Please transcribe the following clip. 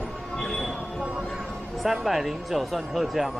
309算特价吗？